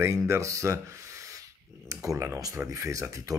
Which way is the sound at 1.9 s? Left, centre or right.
Right.